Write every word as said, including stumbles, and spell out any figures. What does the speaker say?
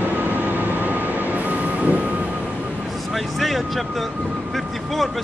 This is Isaiah chapter fifty-four, verse.